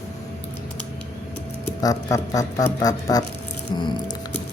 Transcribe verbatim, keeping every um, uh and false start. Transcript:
ปั๊บปั๊บปั๊บปั๊บปั๊บปั๊บอืม